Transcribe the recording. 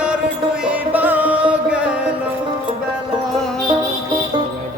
আর ডুইবা গেল বেলা।